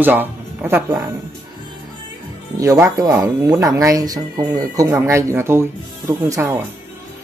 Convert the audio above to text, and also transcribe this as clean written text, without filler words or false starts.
Giờ nói thật bạn, nhiều bác cứ bảo muốn làm ngay, sao không làm ngay thì là thôi, tôi không sao à.